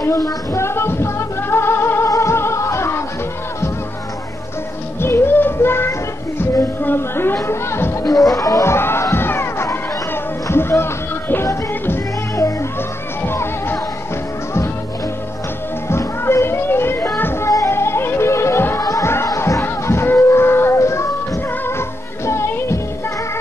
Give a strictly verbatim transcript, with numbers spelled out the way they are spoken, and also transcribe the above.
And when my troubles come, Lord, you blind the tears from my eyes. You know I could have been dead, sleeping in my grave. Lord, made